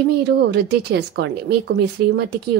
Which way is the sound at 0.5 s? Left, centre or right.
Right.